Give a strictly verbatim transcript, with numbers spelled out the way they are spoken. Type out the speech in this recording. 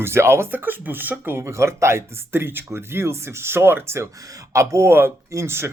Друзі, а у вас також був шок, коли ви гортаєте стрічку рілсів, шортсів або інших.